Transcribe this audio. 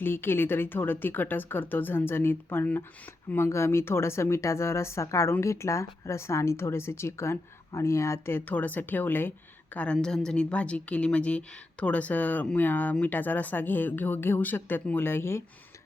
केली तरी थोडं तिखटच करतो झणझणीत, पण मग मी थोडंसं मिठाचा रस्सा काढून घेतला, रस्सा आणि थोडंसं चिकन आणि ते थोडंसं ठेवलं आहे, कारण झणझणीत भाजी केली म्हणजे थोडंसं मिठाचा रस्सा घेऊ शकतात मुलं हे.